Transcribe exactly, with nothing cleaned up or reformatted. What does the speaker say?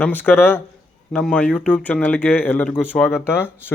ನಮಸ್ಕಾರ, ನಮ್ಮ ಯೂಟ್ಯೂಬ್ ಚಾನಲ್ಗೆ ಎಲ್ಲರಿಗೂ ಸ್ವಾಗತ.